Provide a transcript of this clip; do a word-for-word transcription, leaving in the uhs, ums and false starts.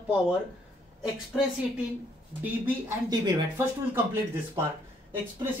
Power, express it in D B and D B watt. First we will complete this part. Express.